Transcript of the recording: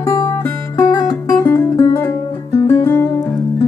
(no speech)